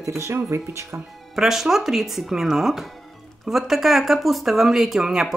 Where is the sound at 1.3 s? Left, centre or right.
Centre.